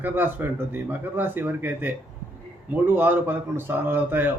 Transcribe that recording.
మకర రాశిపై ఉంటుంది. మకర రాశి ఎవరికైతే 3, 6, 11 స్థానాలు అవుతాయో.